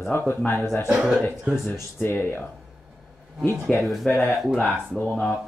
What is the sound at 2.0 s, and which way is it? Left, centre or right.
Speech, left.